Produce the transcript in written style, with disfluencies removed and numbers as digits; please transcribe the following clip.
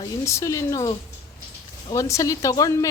Insulin ಒಂದ್ಸಲ ತೊಗೊಂಡ್ಮೇಲೆ.